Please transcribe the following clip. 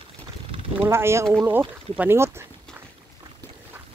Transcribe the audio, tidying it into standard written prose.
Wala ay ang ulo oh, ipaningot.